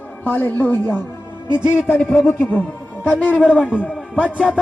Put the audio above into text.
హల్లెలూయా. నీ జీవితాన్ని ప్రభుకి ఇవ్వు. కన్నీరు విడవండి. పశ్చాత్తాప.